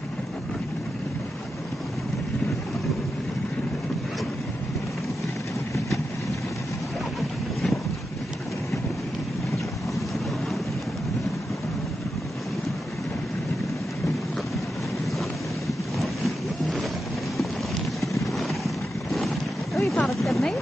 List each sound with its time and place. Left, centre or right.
16.0 s boat: centre
18.2 s vehicle: centre
19.1 s boat: centre
20.1 s a sound: centre